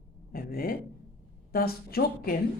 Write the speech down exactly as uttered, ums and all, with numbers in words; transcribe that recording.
Evet. Das Joggen.